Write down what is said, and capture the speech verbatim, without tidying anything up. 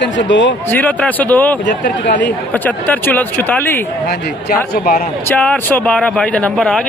تن سو دو۔ زیرو تن سو دو۔ پچتر چتالی۔ پچتر چتالی۔ ہاں جی، چار سو باراں۔ چار سو باراں بھائی دا نمبر آ۔